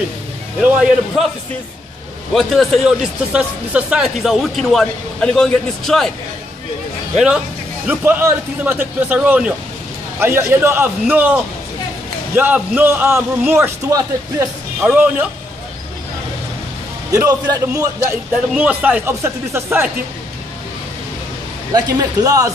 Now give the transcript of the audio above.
You don't want to hear the prophecies. What tell us say, yo, this society is a wicked one and it's going to get destroyed. You know? Look at all the things that take place around you. And you don't have no, you have no remorse to what take place around you. You don't feel like the Most High is upset with the society. Like he make laws.